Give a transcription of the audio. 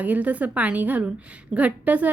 लागेल तसं पाणी घालून घट्टसर.